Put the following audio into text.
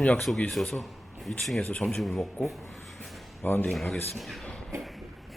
약속이 있어서 2층에서 점심을 먹고 라운딩을 하겠습니다.